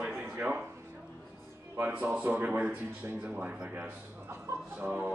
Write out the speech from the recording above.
Way things go. But it's also a good way to teach things in life, I guess. So.